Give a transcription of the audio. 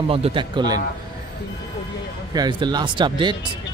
বন্দর ত্যাগ করলেন। Here is the last update.